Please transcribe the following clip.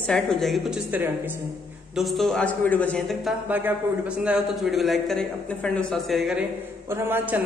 Set हो जाएगी कुछ इस तरह से। दोस्तों आज का वीडियो बस यहीं तक था। बाकी आपको वीडियो पसंद आया हो तो वीडियो को लाइक करें, अपने फ्रेंडों के साथ शेयर करें और हमारे चैनल।